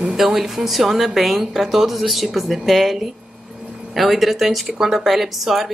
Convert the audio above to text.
Então ele funciona bem para todos os tipos de pele. É um hidratante que quando a pele absorve,